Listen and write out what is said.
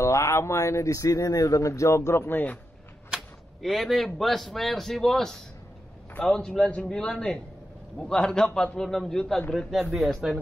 Lama ini di sini nih udah ngejogrok nih. Ini bus Mercy bos. Tahun 99 nih. Buka harga 46 juta, grade-nya di STNK.